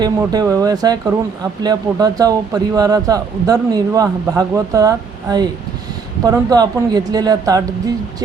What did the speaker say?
मोठे व्यवसाय करून आपल्या पोटाचा व परिवाराचा उदरनिर्वाह भागवतात आहे. परंतु आपण घेतलेल्या ताटदीचे.